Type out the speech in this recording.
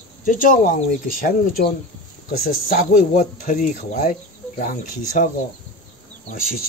Chichawangwui kashan kachon, kasāsākwui ot phari khavai, rangkhi sāko, shichin.